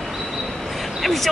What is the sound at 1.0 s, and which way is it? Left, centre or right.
Speech, centre.